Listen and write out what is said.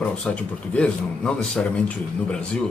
O site em português, não necessariamente no Brasil.